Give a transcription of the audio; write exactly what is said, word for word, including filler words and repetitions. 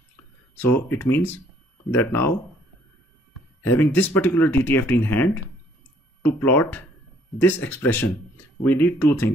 So it means that now, having this particular D T F T in hand, to plot this expression, we need two things.